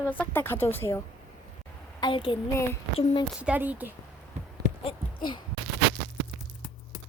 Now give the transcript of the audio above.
싹 다 가져오세요. 알겠네. 좀만 기다리게.